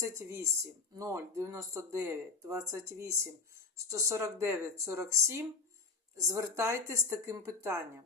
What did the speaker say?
8 0 99 28 149 47. Звертайтесь з таким питанням.